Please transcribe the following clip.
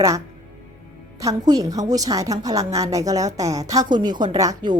รัก ทั้งผู้หญิงทั้งผู้ชายทั้งพลังงานใดก็แล้วแต่ ถ้าคุณมีคนรักอยู่